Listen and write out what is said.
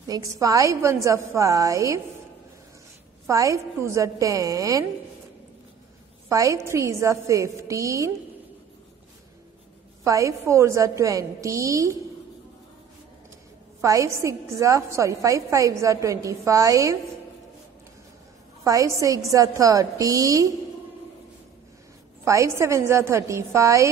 Next 5 ones are 5, 5 twos are 10, 5 threes are 15, 5 fours are 20, 5 six are, sorry, 5 fives are 25, 5 six are 30, 5 sevens are 35.